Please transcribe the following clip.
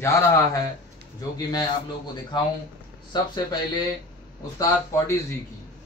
जा रहा है, जो कि मैं आप लोगों को दिखाऊं। सबसे पहले उस्ताद प्रोडिजी की।